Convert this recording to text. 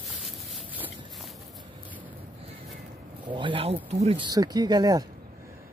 Olha a altura disso aqui, galera.